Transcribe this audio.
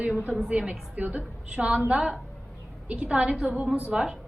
Yumurtamızı yemek istiyorduk. Şu anda iki tane tavuğumuz var.